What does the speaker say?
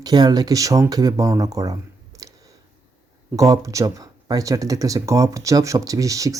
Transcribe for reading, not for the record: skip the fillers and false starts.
খেয়াল রেখে সংক্ষেপে বর্ণনা করা। গভ জব পাই চার্টে দেখতে পাচ্ছি, গভ জব সবচেয়ে বেশি।